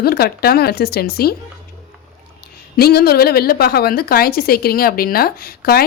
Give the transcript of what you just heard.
வந்து கரெக்டான கன்சிஸ்டன்சி. நீங்கள் வந்து ஒருவேளை வெள்ளைப்பாகை வந்து காய்ச்சி சேர்க்குறீங்க அப்படின்னா காய்ச்சி.